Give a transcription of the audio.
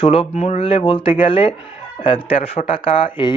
সুলভ মূল্যে বলতে গেলে 1300 টাকা এই।